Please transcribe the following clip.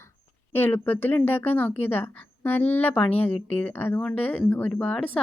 എളുപ്പത്തിൽ ഉണ്ടാക്കാൻ നോക്കിയതാ, നല്ല പണിയാണ് കിട്ടിയത്. അതുകൊണ്ട് ഇന്ന് ഒരുപാട്.